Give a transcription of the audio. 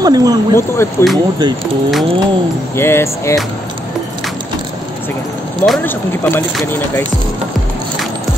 Man yung Moto et uy. Mo ito. Yes, et. Sige. Kumoro na siya kung gipamalit ganina, guys.